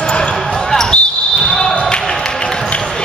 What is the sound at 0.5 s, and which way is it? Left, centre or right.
Basketball bounce, centre.